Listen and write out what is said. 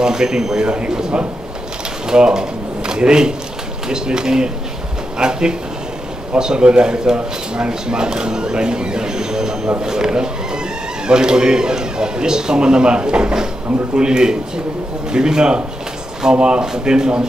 Betting भइरहेको छ र धेरै यसले चाहिँ आर्थिक असर गरिरहेको छ नागरिक समाजलाई नै भन्ने सूचना प्राप्त गरेकोले यस सम्बन्धमा हाम्रो टोलीले विभिन्न ठाउँमा अध्ययन।